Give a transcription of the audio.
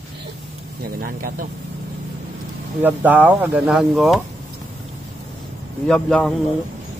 Ya, ganahan ka to. Uyab tao, kaganahan ko. Uyab lang.